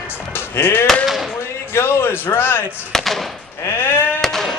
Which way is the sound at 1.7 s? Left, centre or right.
Left.